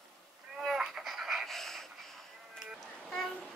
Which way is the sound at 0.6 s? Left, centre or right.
Centre.